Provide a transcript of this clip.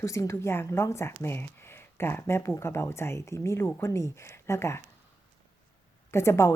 ทุกสิ่งทุกอย่างรองจากแม่ กะแม่ปูก็เบาใจที่มีลูกคนนี้ แล้วก็จะเบา